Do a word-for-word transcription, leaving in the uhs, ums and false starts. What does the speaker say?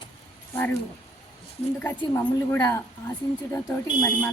వారు ముందుకొచ్చి మమ్మల్ని కూడా ఆశించడంతో మరి మా.